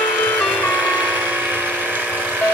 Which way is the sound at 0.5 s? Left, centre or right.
Centre.